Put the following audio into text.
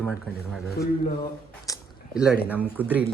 ಮಾಡ್ಕೊಂಡಿರು ಮಾಡಿ. ಫುಲ್ಲು. ಇಲ್ಲ ಅಡಿ, ನಮ್ಮ ಕುದ್ರಿ.